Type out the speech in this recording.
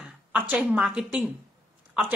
អត់ចេះ marketing។